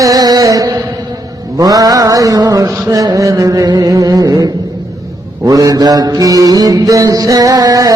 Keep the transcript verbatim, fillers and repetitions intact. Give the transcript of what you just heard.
ভাই হোসেন রে, ওরে ডাকি দেশে।